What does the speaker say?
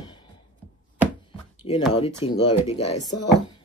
You know the thing already, guys. So.